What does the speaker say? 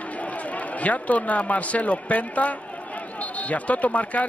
Για τον Μαρσέλο Πέντα. Γι' αυτό το μαρκάρι.